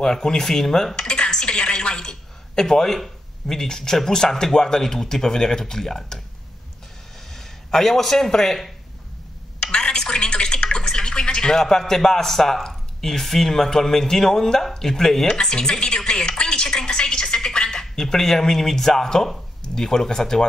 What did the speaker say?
Alcuni film. The Trans-Siberian Railway. E poi vi dice, c'è il pulsante guardali tutti per vedere tutti gli altri. Abbiamo sempre Barra di scorrimento verticale. L'amico immaginario. Nella parte bassa il film attualmente in onda, il player, Massimizza il video player 15:36 17:40. Il player minimizzato di quello che state guardando.